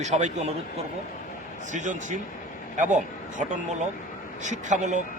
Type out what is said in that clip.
সবাইকে অনুরোধ করব সৃজনশীল এবং গঠনমূলক শিক্ষামূলক।